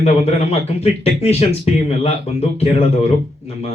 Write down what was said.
ಬಂದ್ರೆ ನಮ್ಮ complete technicians team ಎಲ್ಲ ಬಂದು ಕೇರಳದವರು. ನಮ್ಮ.